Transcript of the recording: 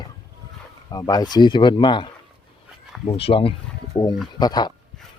บายศรีที่เพิ่นมา บวงสรวงองค์พระธาตุ